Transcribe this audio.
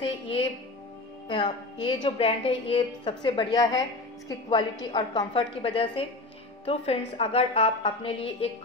ये जो ब्रांड है ये सबसे बढ़िया है इसकी क्वालिटी और कंफर्ट की वजह से। तो फ्रेंड्स, अगर आप अपने लिए एक